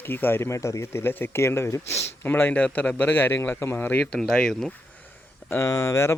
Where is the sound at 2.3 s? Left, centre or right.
Left.